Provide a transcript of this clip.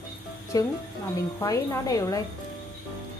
Trứng và mình khuấy nó đều lên.